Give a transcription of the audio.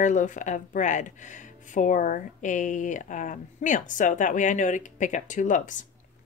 Loaf of bread for a meal. So that way I know to pick up 2 loaves.